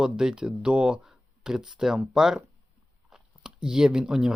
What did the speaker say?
До 30 ампер. Є він універсальний.